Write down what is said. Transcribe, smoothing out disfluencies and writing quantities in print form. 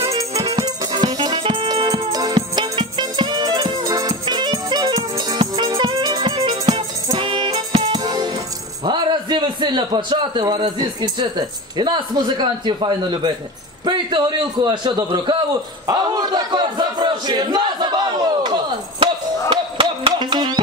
В гаразі весілля почати, в гаразі скінчити. І нас, музикантів, файно любити. Пийте горілку, а ще добру каву, а гурт «Акорд» запрошує на забаву! Хоп, хоп, хоп, хоп, хоп.